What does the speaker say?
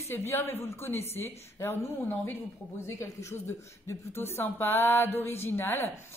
C'est bien, mais vous le connaissez. Alors nous, on a envie de vous proposer quelque chose de plutôt sympa, d'original.